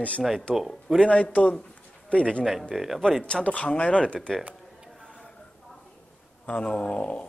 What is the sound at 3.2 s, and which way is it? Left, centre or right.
Speech, left.